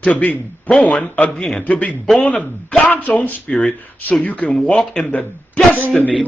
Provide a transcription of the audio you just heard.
To be born again, to be born of God's own spirit so you can walk in the destiny.